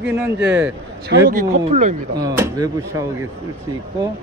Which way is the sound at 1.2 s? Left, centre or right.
Right.